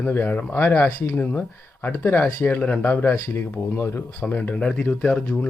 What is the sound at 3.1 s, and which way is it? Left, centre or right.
Speech, left.